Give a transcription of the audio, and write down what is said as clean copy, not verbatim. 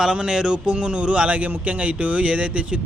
పలమనేరు, పుంగునూరు, అలాగే ముఖ్యంగా ఇటు ఏదైతే